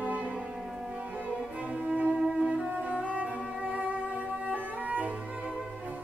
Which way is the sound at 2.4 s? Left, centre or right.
Centre.